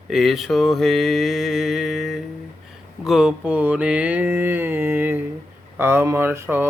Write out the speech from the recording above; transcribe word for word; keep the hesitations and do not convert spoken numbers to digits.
এসো হে গোপনে আমার।